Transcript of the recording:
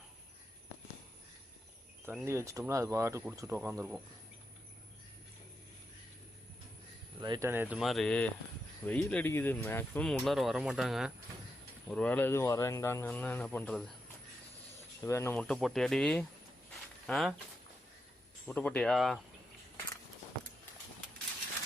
தண்ணி வச்சிட்டோம்னா அது பாட்டு குடிச்சிட்டு உக்காந்துருக்கும். லைட்டாக நேற்று மாதிரி வெயில் அடிக்குது. மேக்ஸிமம் உள்ளார வர மாட்டாங்க. ஒரு வேளை எதுவும் வரேன்டாங்கன்னா என்ன பண்ணுறது? இவன் என்ன முட்டை போட்டியாடி? ஆ, முட்டை போட்டியா?